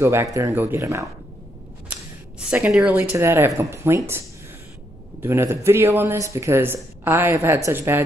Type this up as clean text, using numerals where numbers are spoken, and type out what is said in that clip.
Go back there and go get them out. Secondarily to that, I have a complaint. Do another video on this because I have had such bad